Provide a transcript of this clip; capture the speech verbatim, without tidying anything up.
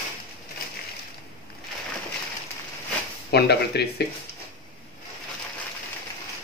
One double three six.